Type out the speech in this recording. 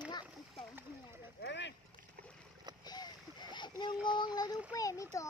ละอีสองเฮียเลย เร็วงงแล้วดูเป้มีตัว